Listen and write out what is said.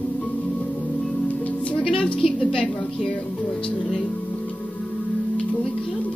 So we're going to have to keep the bedrock here, unfortunately. But we can